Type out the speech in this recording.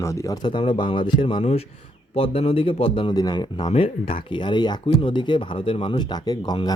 নদী। অর্থাৎ আমরা বাংলাদেশের মানুষ পদ্মা নদীকে পদ্মা নদী নামে ডাকি, আর এই একই নদীকে ভারতের মানুষ ডাকে গঙ্গা।